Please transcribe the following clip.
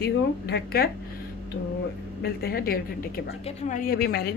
हूँ ढककर, तो मिलते हैं 1.5 घंटे के बाद। चिकन हमारी अभी मैरिनेट।